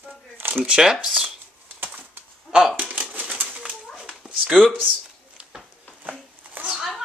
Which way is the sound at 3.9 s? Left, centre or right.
Centre.